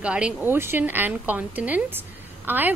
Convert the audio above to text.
Regarding ocean and continents, I